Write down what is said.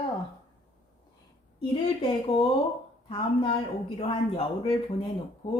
이를 베고 다음날 오기로 한 여우를 보내놓고.